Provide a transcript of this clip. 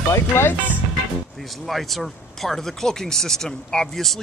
Bike lights? These lights are part of the cloaking system, obviously.